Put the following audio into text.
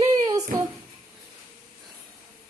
उसको।